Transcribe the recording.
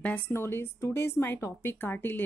Best knowledge. Today is my topic cartilage.